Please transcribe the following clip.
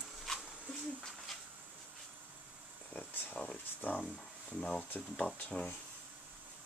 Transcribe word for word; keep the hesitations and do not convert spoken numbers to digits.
That's how it's done. The melted butter.